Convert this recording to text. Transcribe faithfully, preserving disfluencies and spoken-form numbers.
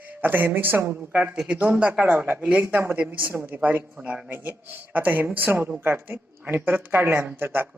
आता हे मिक्सरमधून काढते. हे दोनदा काढावं लागेल, एकदा मध्ये मिक्सरमध्ये बारीक होणार नाहीये. आता हे मिक्सरमधून काढते आणि परत काढल्यानंतर दाखवते.